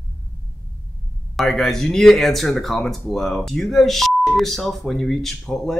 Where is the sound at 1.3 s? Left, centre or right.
Centre.